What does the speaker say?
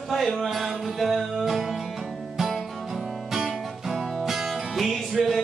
Play around with them. He's really